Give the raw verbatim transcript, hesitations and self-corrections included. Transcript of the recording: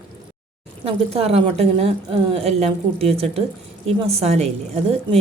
നമുക്ക് താറാമുട്ട ഇങ്ങനെ എല്ലാം കൂട്ടി വെച്ചിട്ട് ഈ മസാലയില്ലേ, അത്.